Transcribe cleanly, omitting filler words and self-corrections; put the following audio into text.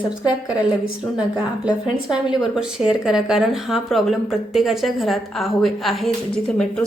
Subscribe करायला विसरू नका. आपल्या फ्रेंड्स फॅमिलीबरोबर शेअर करा, कारण हा प्रॉब्लेम प्रत्येकाच्या घरात आहेच जिथे मेट्रो.